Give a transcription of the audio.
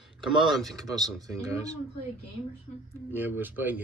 Come on, think about something, guys. Anyone want to play a game or something? Yeah, we'll play.